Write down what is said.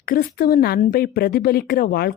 கிறிஸ்துவின் அன்பை பிரதிபலிக்கிற வாழ்க்கை.